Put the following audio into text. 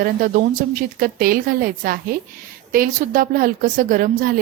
साधारणतः 2 चमचे इतकं तेल घालायचं आहे. तेलसुद्धा आपलं हलकंसं गरम झाले.